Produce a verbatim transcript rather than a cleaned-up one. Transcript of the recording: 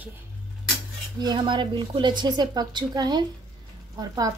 ये हमारा बिल्कुल अच्छे से पक चुका है और पापड़।